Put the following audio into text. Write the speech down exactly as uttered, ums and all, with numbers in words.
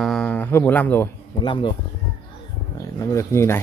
Hơn một năm rồi, một năm rồi. Đấy, nó mới được như này.